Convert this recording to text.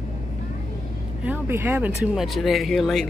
I don't be having too much of that here lately.